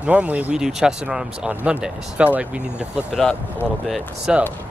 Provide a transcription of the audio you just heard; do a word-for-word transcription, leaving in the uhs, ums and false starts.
Normally we do chest and arms on Mondays. Felt like we needed to flip it up a little bit. So